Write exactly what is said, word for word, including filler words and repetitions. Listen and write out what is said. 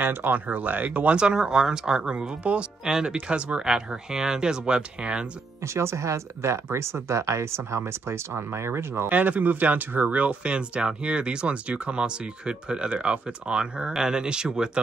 And on her leg. The ones on her arms aren't removable, and because we're at her hand, she has webbed hands, and she also has that bracelet that I somehow misplaced on my original. And if we move down to her real fins down here, these ones do come off, so you could put other outfits on her. And an issue with them